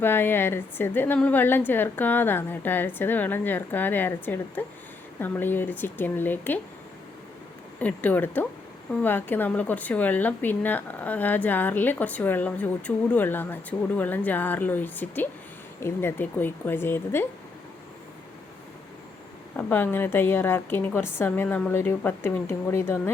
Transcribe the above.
അപ്പോൾ അരച്ചത് നമ്മൾ വെള്ളം ചേർക്കാതാണ് കേട്ടോ അരച്ചത്. വെള്ളം ചേർക്കാതെ അരച്ചെടുത്ത് നമ്മൾ ഈ ഒരു ചിക്കനിലേക്ക് ഇട്ട് കൊടുത്തു. ബാക്കി നമ്മൾ കുറച്ച് വെള്ളം പിന്നെ ആ ജാറിൽ കുറച്ച് വെള്ളം, ചൂടുവെള്ളമാണ്, ചൂടുവെള്ളം ജാറിലൊഴിച്ചിട്ട് ഇതിന്റെ അകത്തേക്ക് ഒഴിക്കുക ചെയ്തത്. അപ്പോൾ അങ്ങനെ തയ്യാറാക്കി. ഇനി കുറച്ച് സമയം നമ്മളൊരു 10 മിനിറ്റും കൂടി ഇതൊന്ന്